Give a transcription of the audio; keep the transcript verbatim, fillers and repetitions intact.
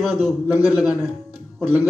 दो, लंगर लगाना है। और लंगर।